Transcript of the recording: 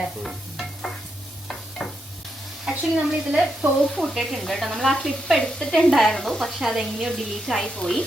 Actually നമ്മൾ ഇതിൽ tofu ഇട്ടിട്ടുണ്ട് കേട്ടോ. നമ്മൾ ആ ക്ലിപ്പ് എടുത്തിട്ടുണ്ടായിരുന്നു, പക്ഷെ അതെങ്ങനെയോ ഡിലീറ്റ് ആയി പോയി.